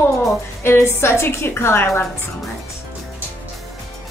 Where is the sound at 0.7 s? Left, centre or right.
Left.